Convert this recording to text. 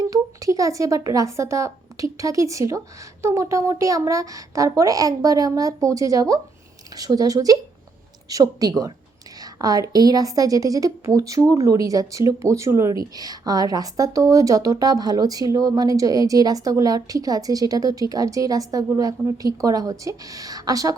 কিন্তু ঠিক আছে, বাট রাস্তাটা ঠিকঠাকই ছিল। তো মোটামুটি আমরা তারপরে একবারে আমরা পৌঁছে যাব সোজাসুজি শক্তিগড়। আর এই রাস্তায় যেতে যেতে প্রচুর লরি যাচ্ছিলো, প্রচুর লরি। আর রাস্তা তো যতটা ভালো ছিল, মানে যে রাস্তাগুলো আর ঠিক আছে সেটা তো ঠিক, আর যেই রাস্তাগুলো এখনও ঠিক করা হচ্ছে আশা।